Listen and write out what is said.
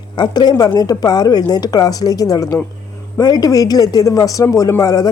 അത്രയും പറഞ്ഞിട്ട് പാറു എഴുന്നേറ്റ് ക്ലാസ്സിലേക്ക് നടന്നു. വൈകിട്ട് വീട്ടിലെത്തിയത് വസ്ത്രം പോലും മാറാതെ.